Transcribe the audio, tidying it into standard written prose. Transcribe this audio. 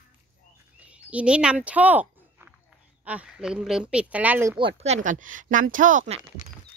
อีนี้นำโชค อ่ะลืมปิดแต่แล้วลืมอวดเพื่อนก่อนนำโชคน่ะ